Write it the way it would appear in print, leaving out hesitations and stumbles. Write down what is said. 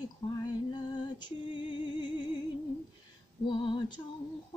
快乐君，我中。